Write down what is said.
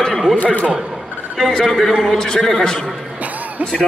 못할 것. 영상대감은 어찌 생각하십니까?